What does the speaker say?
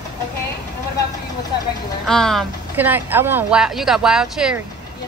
Okay, and what about for you? What's that regular? Can I want wild, you got wild cherry?